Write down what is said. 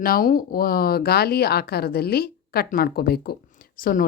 ನಾವು ಗಾಲಿ ಆಕಾರದಲ್ಲಿ ಕಟ್ ಮಾಡ್ಕೋಬೇಕು. ಸೊ ನೋಡಿ.